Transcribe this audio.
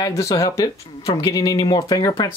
This will help it from getting any more fingerprints.